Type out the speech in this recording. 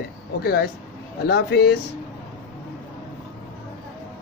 Okay guys, Allah Hafiz.